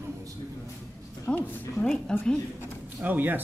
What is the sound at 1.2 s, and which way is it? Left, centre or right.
A woman's voice, centre.